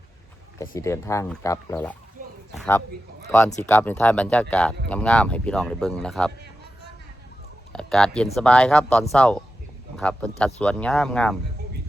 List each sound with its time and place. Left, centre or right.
0.6 s a man's voice: centre
7.7 s speech: centre